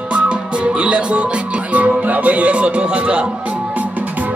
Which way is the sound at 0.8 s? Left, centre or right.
Right.